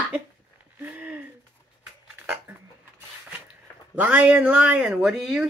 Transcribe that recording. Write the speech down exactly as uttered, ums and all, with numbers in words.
Lion, lion, what do you